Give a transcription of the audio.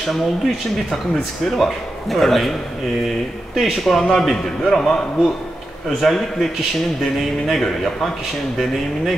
İşlem olduğu için bir takım riskleri var. Ne kadar? Örneğin değişik oranlar bildiriliyor ama bu özellikle kişinin deneyimine göre, yapan kişinin deneyimine